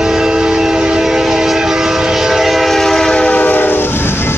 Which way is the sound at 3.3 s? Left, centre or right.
Left.